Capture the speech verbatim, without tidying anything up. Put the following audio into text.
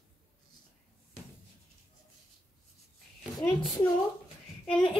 And it's snow, and.